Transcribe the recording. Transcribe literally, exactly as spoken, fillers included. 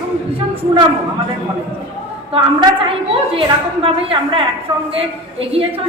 ভীষণ সুনামও আমাদের কলেজে। তো আমরা চাইবো যে এরকমভাবেই আমরা একসঙ্গে এগিয়ে চলি।